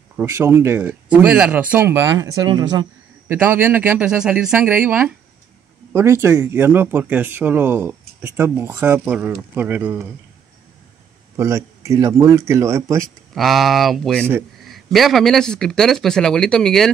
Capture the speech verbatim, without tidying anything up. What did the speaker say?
Rozón de Sí, pues la rozón, va. Es solo un rozón. Pero estamos viendo que ya empezó a salir sangre ahí, va. Ahorita ya no, porque solo está mojada por, por el por la quilamul que lo he puesto. Ah, bueno. Sí. Vea, familia, suscriptores, pues el abuelito Miguel.